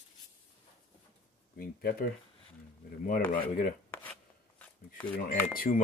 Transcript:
Green pepper. We gotta moderate. We gotta make sure we don't add too much.